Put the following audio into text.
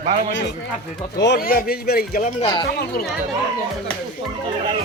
10 বার 20 বার গেলাম গা।